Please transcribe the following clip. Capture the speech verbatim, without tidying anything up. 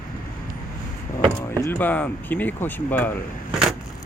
어, 일반 비메이커 신발.